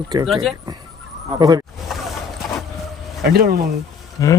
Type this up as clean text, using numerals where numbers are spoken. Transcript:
Okay okay. 2 kilo.